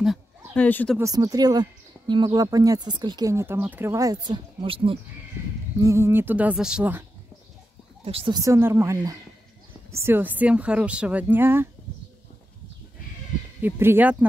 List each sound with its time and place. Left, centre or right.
0.0 s a sound: centre
0.9 s speech: centre
5.4 s a sound: centre
5.8 s speech: centre
8.0 s speech: right
13.6 s speech: centre